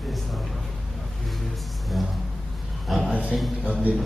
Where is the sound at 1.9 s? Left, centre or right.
Centre.